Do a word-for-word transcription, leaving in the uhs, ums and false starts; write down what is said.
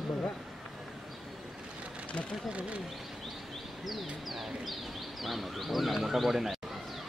नाही माहिती, कोण नाही, मोठा बॉडी नाही.